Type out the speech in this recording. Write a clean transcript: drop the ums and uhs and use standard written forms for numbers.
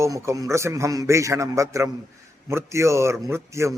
ముఖం నృసింహం భీషణం భద్రం మృత్యోర్మృత్యుం.